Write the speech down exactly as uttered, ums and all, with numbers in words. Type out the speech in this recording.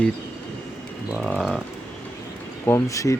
বা কম শীত।